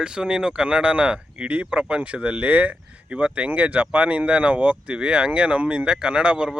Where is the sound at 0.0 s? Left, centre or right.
Right.